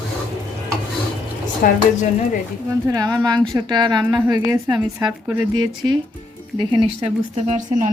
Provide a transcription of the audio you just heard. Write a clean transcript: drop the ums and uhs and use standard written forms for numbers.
সার্ভের জন্য রেডি। বন্ধুরা, আমার মাংসটা রান্না হয়ে গিয়েছে, আমি সার্ভ করে দিয়েছি। দেখে নিশ্চয় বুঝতে পারছেন।